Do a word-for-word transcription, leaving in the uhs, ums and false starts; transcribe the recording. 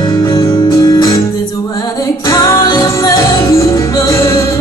That's why they call him the human.